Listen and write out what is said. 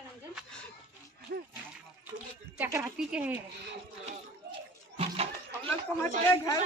चकराती के है। हम लोग पहुंच गए घर।